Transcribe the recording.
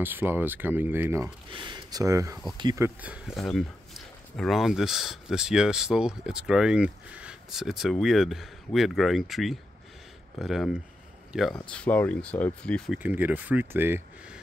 Nice flowers coming there now. So I'll keep it around this year still. It's growing. It's a weird growing tree, but yeah, it's flowering. So hopefully if we can get a fruit there,